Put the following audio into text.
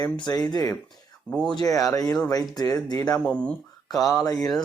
செய்து பூஜை அறையில் வைத்து தினமும் காலையில்.